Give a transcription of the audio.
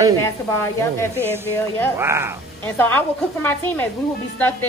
Basketball, yep, at Fayetteville, yep. Wow. And so I would cook for my teammates. We would be stuck there.